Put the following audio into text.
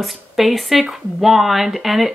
Basic wand, and it